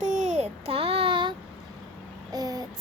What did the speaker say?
Та.